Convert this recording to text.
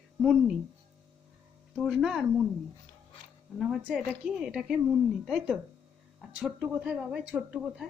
মুন্নি, তূর্ণা আর মুন্নি। মানে হচ্ছে এটা কি, এটাকে মুন্নি, তাই তো? আর ছোট্টু কোথায় বাবাই, ছোট্টু কোথায়?